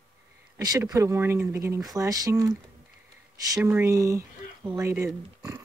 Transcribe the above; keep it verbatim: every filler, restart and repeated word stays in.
I should have put a warning in the beginning. Flashing, shimmery, lighted.